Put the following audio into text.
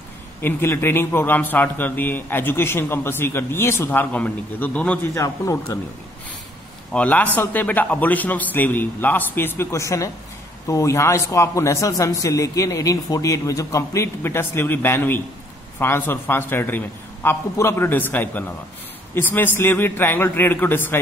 इनके लिए training programme start कर दिए, एजुकेशन कंपलसरी कर दी, ये सुधार गवर्नमेंट ने किए। तो दोनों चीजें आपको नोट करनी होगी। और लास्ट चलते हैं बेटा abolition of slavery, last page पे क्वेश्चन है। तो यहाँ इसको आपको नेशनल असेंबली से लेके 1848 में जब कंप्लीट बेटा स्लेवरी बैन हुई फ्रांस और फ्रांस टेरिटरी में, आपको पूरा पीरियड डिस्क्राइब करना होगा। इसमें slavery triangle trade को डिस्क्राइब।